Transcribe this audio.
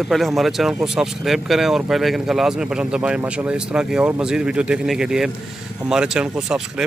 पहले हमारे चैनल को सब्सक्राइब करें और बेल आइकन का लाजमी बटन दबाएं। माशाल्लाह इस तरह की और मज़ीद वीडियो देखने के लिए हमारे चैनल को सब्सक्राइब।